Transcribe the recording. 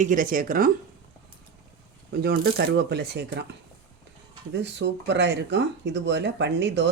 கீரை சேர்க்குறோம், கொஞ்சோண்டு கருவேப்பிலை சேர்க்குறோம். இது சூப்பராக இருக்கும். இதுபோல் பண்ணி.